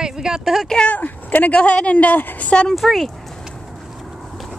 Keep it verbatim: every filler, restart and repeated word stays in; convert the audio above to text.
All right, we got the hook out. Gonna go ahead and uh, set him free.